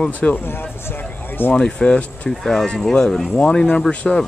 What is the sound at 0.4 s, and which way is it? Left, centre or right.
Speech, left.